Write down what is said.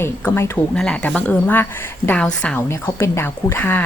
ก็ไม่ทุกข์นั่นแหละ แต่บังเอิญว่าดาวเสาร์เนี่ยเขาเป็นดาวคู่ธาตุ